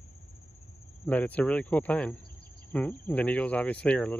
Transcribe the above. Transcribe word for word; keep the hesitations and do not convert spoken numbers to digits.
But it's a really cool pine. The needles obviously are a little